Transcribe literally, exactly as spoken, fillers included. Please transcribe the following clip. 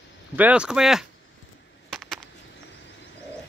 Bells, come here.